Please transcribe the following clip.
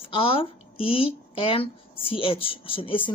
French عشان اسم.